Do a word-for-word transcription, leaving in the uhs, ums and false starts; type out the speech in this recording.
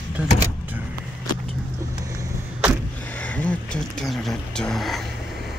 Da, da, da, da. Da, da, da, da, da.